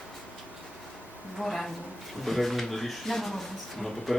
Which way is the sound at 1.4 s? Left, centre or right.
Centre.